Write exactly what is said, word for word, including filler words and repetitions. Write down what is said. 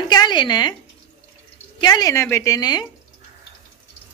क्या लेना है, क्या लेना है बेटे ने?